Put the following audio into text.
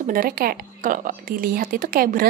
Sebenarnya kayak kalau dilihat itu kayak berat.